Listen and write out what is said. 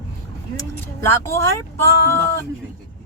라고 할 뻔.